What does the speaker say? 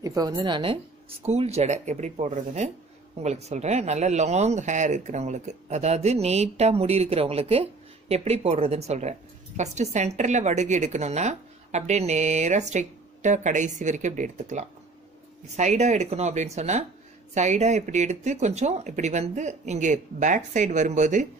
இப்போ வந்து நான் ஸ்கூல் ஜடை எப்படி போடுறதுன்னு உங்களுக்கு சொல்கிறேன். நல்லா லாங் ஹேர் இருக்கிறவங்களுக்கு, அதாவது நீட்டாக முடி இருக்கிறவங்களுக்கு எப்படி போடுறதுன்னு சொல்கிறேன். ஃபஸ்ட்டு சென்டரில் வடுகு எடுக்கணும்னா அப்படியே நேராக ஸ்ட்ரெயிட்டாக கடைசி வரைக்கும் இப்படி எடுத்துக்கலாம். சைடாக எடுக்கணும் அப்படின்னு சொன்னால் சைடாக இப்படி எடுத்து கொஞ்சம் இப்படி வந்து இங்கே பேக் சைடு வரும்போது.